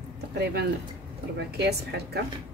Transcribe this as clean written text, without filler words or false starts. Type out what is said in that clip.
تقريبا ربع كاس بحال هكا.